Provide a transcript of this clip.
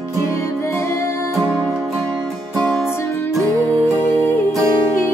Give them to me.